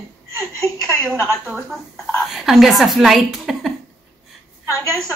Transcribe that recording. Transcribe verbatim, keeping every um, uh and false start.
Ikaw yung nakatulong sa akin. Hanggang sa flight. Hanggang sa